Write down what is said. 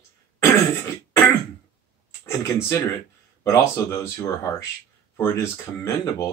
and considerate, but also those who are harsh. For it is commendable